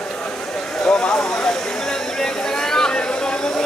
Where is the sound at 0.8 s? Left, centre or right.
Left.